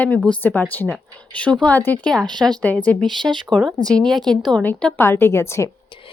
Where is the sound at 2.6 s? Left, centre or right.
Centre.